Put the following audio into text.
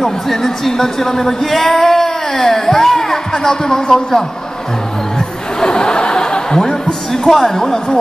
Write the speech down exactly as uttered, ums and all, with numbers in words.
我们之前见到见到面都耶，但是今天看到对方的时候就这样，哎，我也不习惯，我想说。